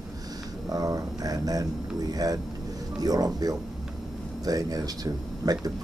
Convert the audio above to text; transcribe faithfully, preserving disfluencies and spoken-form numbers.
Uh, and then we had the automobile thing as to make the